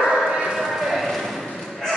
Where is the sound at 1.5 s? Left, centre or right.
Centre.